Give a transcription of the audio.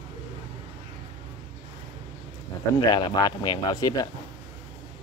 Là tính ra là 300.000 bao ship đó.